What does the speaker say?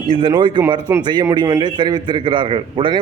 இந்த நோய்க்கு மருத்துவம் செய்ய முடியும் என்றே தெரிவித்திருக்கிறார்கள். உடனே.